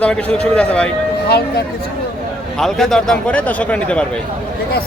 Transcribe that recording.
দামের কি সুযোগ সুবিধা আছে ভাই? হালকা কিছু। হালকা দরদাম করে দর্শকরা নিতে পারবে। ঠিক আছে।